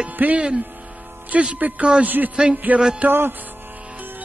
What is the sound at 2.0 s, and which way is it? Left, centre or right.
Speech, right.